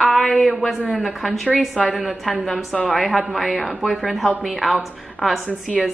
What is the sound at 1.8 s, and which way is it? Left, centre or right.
Speech, centre.